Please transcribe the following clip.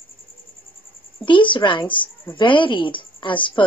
These ranks varied as per